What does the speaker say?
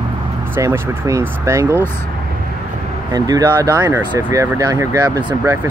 Sandwiched between Spangles and Doodah Diner. So if you're ever down here grabbing some breakfast